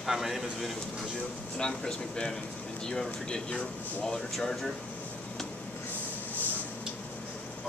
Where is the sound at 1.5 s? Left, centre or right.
Centre.